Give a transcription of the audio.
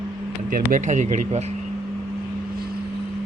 અત્યારે બેઠા છે ઘડીક વાર.